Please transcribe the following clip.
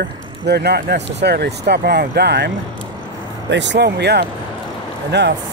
They're not necessarily stopping on a dime. They slow me up enough.